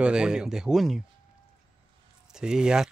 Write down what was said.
De junio. Sí, ya.